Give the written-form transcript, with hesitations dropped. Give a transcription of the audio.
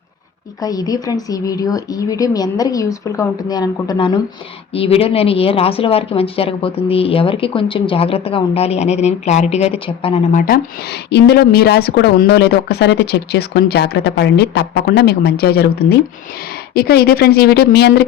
ఇక ఇది ఫ్రెండ్స్ ఈ వీడియో. ఈ వీడియో మీ అందరికీ యూస్ఫుల్గా ఉంటుంది అని అనుకుంటున్నాను. ఈ వీడియో నేను ఏ రాశుల వారికి మంచి జరగబోతుంది, ఎవరికి కొంచెం జాగ్రత్తగా ఉండాలి అనేది నేను క్లారిటీగా అయితే చెప్పాను అనమాట. ఇందులో మీ రాశి కూడా ఉందో లేదో ఒక్కసారి అయితే చెక్ చేసుకొని జాగ్రత్త పడండి, తప్పకుండా మీకు మంచిగా జరుగుతుంది. ఇక ఇదే ఫ్రెండ్స్ ఈ వీడియో మీ అందరికీ.